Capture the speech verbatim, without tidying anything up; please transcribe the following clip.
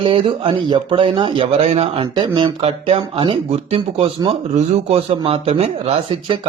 లేదు అని ఎప్పుడైనా ఎవరైనా అంటే మేం కట్టాం అని గుర్తింపు కోసమో రుజువు కోసం మాత్రమే రాసిచ్చే.